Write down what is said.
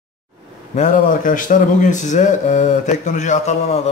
Merhaba arkadaşlar. Bugün size teknoloji atarlanan.